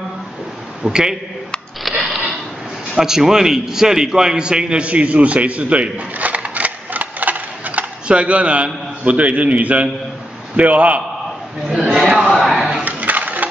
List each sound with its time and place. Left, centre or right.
0.8 s a man's voice: centre
1.8 s sniff: centre
2.9 s a man's voice: centre; by 7.8 s right
8.1 s a man's voice: right
11.6 s a man's voice: centre
12.2 s a sound: centre
12.8 s coin: right